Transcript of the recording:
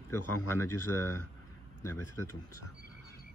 这黄黄的就是奶白菜的种子。